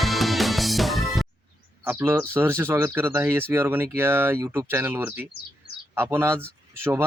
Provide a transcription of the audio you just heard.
आपलं सहर्ष स्वागत करत आहे SV organic या यूट्यूब चॅनलवरती. आपण आज शोभा.